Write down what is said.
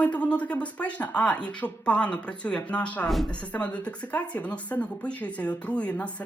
Воно таке безпечне, а якщо погано працює наша система детоксикації, воно все накопичується і отруює нас.